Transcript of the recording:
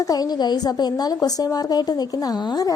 കഴിഞ്ഞു ഗൈസ്. അപ്പോൾ എന്നാലും ക്വസ്റ്റ്യൻ മാർക്കായിട്ട് നിൽക്കുന്ന ആരാണ്?